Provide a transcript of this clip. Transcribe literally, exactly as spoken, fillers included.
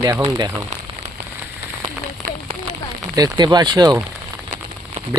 দেখং দেখং দেখতে পাচ্ছ।